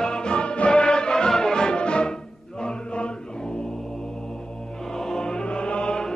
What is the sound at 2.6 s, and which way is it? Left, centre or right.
Chant, left.